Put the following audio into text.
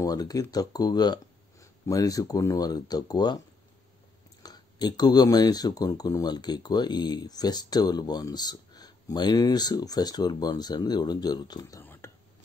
వారికి తక్కువగా మైనస్ కొన్న వారికి తక్కువ, ఎక్కువగా మైనస్ కొనుక్కున్న వాళ్ళకి ఎక్కువ ఈ festival bonus, miners festival bonus అనేది ఇవ్వడం జరుగుతుంది అన్నమాట.